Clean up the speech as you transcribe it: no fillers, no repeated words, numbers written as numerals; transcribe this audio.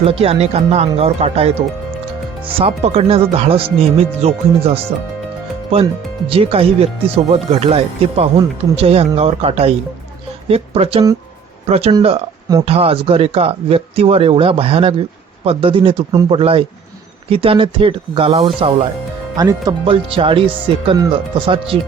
की अनेकांना अंगावर काटा येतो. साप पकडण्याचं धाडस नेहमीच जोखमीचं असतं, पण जे काही व्यक्तीसोबत घडलं आहे ते पाहून तुमच्याही अंगावर काटा येईल. एक प्रचंड प्रचंड मोठा अजगर एका व्यक्तीवर एवढ्या भयानक पद्धतीने तुटून पडला आहे की त्याने थेट गालावर चावला आहे आणि तब्बल 40 सेकंद तसाच.